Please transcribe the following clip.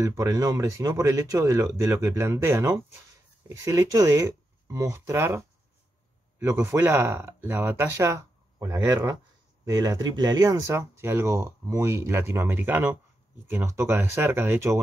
Por el nombre, sino por el hecho de lo que plantea, ¿no? Es el hecho de mostrar lo que fue la batalla o la guerra de la Triple Alianza, ¿sí? Algo muy latinoamericano y que nos toca de cerca. De hecho,